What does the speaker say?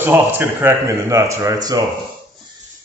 Off, it's going to crack me in the nuts, right? So.